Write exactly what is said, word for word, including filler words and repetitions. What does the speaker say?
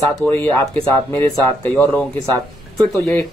साथ हो रही है, आपके साथ, मेरे साथ, कई और लोगों के साथ, फिर तो ये।